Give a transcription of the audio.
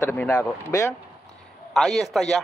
Terminado. Vean, ahí está ya.